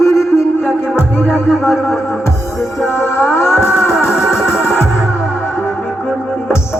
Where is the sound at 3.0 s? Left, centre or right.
Left.